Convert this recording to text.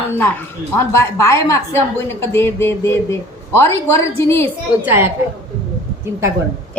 না, এখন বায়ে মাখছে, আমি বই দে দে দে দে, ওরই ঘরের জিনিস ওই চায়া খায়, চিন্তা করেন।